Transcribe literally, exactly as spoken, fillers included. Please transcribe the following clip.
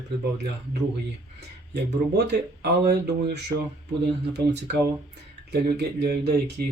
Придбав для другої якби роботи, але думаю, що буде, напевно, цікаво для людей, для людей, які.